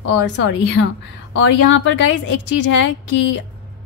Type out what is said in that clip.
और सॉरी हाँ, और यहाँ पर गाइज एक चीज़ है कि।